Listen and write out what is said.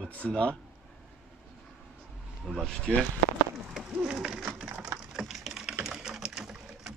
Od syna. Zobaczcie.